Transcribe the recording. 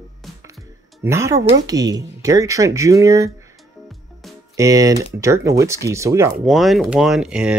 Not a rookie. Gary Trent Jr. and Dirk Nowitzki. So we got 1, 1, and